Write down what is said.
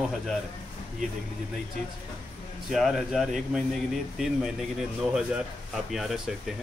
9000 ये देख लीजिए नई चीज़, 4000 एक महीने के लिए, 3 महीने के लिए 9000 आप यहाँ रख सकते हैं।